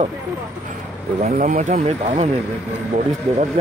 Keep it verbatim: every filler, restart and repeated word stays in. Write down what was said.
ඒ වන්නම් මචං මේ තාම මේ බොඩිස් දෙකක්.